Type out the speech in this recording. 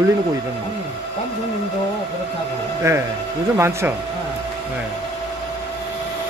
올리고 이러는 거. 아니, 깜손님도 그렇게 하고. 예, 요즘 많죠. 어. 네.